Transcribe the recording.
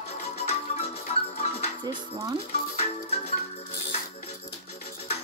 This one.